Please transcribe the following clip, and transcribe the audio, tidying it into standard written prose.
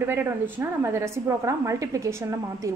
Divided வந்துச்சுன்னா நம்ம அதை ரெசிப்ரோக்கலாக மல்டிப்ளிகேஷனில் மாற்றிடுவோம்.